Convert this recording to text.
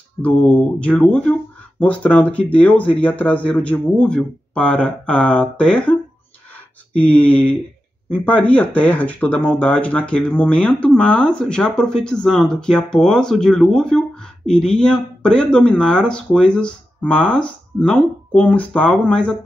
Do dilúvio, mostrando que Deus iria trazer o dilúvio para a terra e limparia a terra de toda maldade naquele momento, mas já profetizando que após o dilúvio iria predominar as coisas, mas não como estavam, mas